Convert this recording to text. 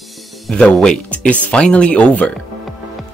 The wait is finally over.